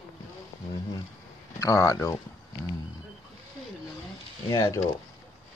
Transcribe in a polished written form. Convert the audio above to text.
Mm-hmm. Alright, Doc. Yeah, Doc.